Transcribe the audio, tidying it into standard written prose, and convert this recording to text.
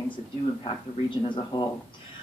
Things that do impact the region as a whole.